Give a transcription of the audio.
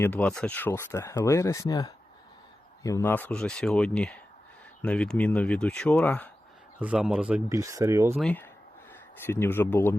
26 вересня, і в нас вже сьогодні, на відміну від учора, заморозок більш серйозний. Сьогодні вже було.